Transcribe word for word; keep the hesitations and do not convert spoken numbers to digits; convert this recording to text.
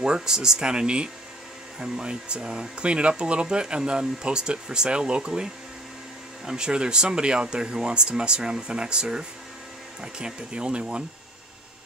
Works is kind of neat. I might uh, clean it up a little bit and then post it for sale locally. I'm sure there's somebody out there who wants to mess around with an Xserve. I can't be the only one.